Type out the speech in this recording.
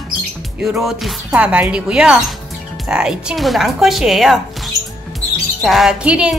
유로 디스파 말리고요. 자, 이 친구는 암컷이에요. 자, 길이는